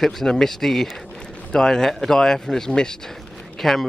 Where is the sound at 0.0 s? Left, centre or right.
Centre.